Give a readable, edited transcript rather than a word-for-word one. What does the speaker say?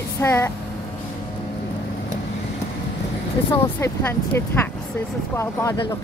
There's also plenty of taxis as well by the look.